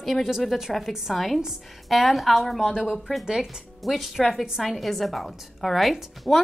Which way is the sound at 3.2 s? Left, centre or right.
Centre.